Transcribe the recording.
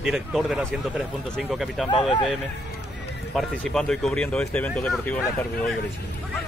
Director de la 103.5 Capitán Bado FM, participando y cubriendo este evento deportivo en la tarde de hoy.